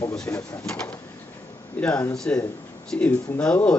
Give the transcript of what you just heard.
Poco celosa. Mirá, no sé, sí, el fundador.